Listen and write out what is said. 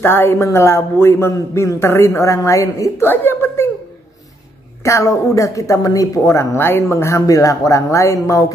Mengelabui, meminterin orang lain, itu aja yang penting. Kalau udah kita menipu orang lain, mengambil hak orang lain, mau.